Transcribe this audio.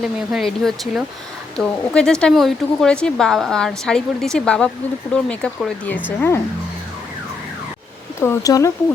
মেয়ে ওখানে রেডি হচ্ছিলো, তো ওকে জাস্ট আমি ওইটুকু করেছি, আর শাড়ি পরে দিয়েছি, বাবা কিন্তু পুরো মেকআপ করে দিয়েছে। হ্যাঁ, তো চলো।